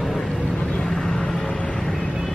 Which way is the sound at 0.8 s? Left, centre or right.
Centre.